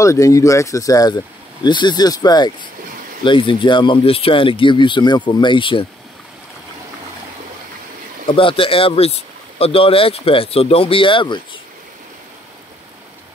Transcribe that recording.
Than you do exercising. This is just facts, ladies and gentlemen. I'm just trying to give you some information about the average adult expat. So don't be average.